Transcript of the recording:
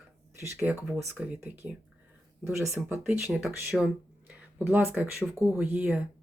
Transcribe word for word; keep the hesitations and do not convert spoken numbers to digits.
Трішки як воскові такі. Дуже симпатичні. Так що, будь ласка, якщо в кого є.